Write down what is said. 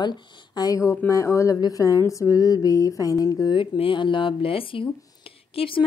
I hope my all lovely friends will be fine and good. May Allah bless you. Keep smiling.